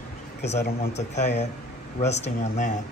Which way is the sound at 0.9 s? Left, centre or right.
Centre.